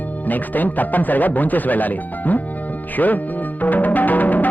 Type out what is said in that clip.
Next time తప్పనిసరిగా భోంచేసి వెళ్ళాలి. షూర్.